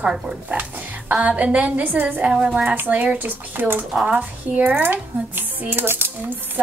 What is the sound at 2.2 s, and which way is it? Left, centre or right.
Speech, right.